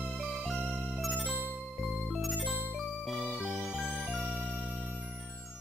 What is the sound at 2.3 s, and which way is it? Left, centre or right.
Music, left.